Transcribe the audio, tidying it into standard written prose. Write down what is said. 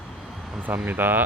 감사합니다.